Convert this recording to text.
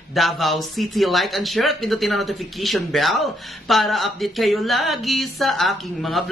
Davao City. Like and share at pindutin ang notification bell para update kayo lagi sa aking mga